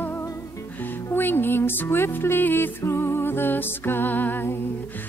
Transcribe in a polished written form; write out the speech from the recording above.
Winging swiftly through the sky.